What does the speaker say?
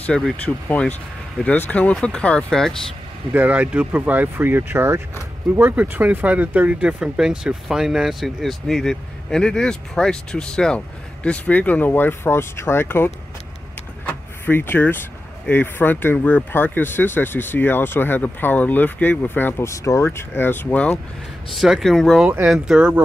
72 points. It does come with a Carfax that I do provide free of charge. We work with 25 to 30 different banks if financing is needed, and it is priced to sell. This vehicle in the white frost tricoat features a front and rear parking assist. As you see, I also had a power lift gate with ample storage as well. Second row and third row.